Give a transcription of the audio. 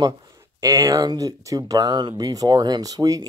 and to burn before him sweet